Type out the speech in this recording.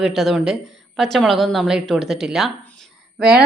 ഇട്ടതുകൊണ്ട് പച്ചമുളകൊന്നും നമ്മൾ ഇട്ട് കൊടുത്തിട്ടില്ല. വേണം.